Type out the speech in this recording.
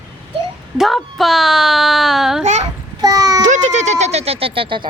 Dappa.